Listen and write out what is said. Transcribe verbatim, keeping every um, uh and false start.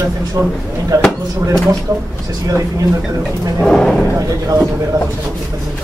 Defensor encabezado sobre el Mosto se siga definiendo el Pedro Jiménez, que haya llegado a nueve grados en.